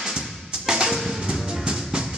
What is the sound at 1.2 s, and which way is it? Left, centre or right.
Music, centre.